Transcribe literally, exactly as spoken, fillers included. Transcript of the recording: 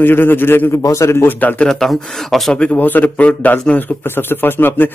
जुड़े तो जुड़ जाए, क्योंकि बहुत सारे पोस्ट डालते रहता हूँ और शॉपिंग के बहुत सारे प्रोडक्ट डालता हूँ। इसको सबसे फर्स्ट मैं अपने।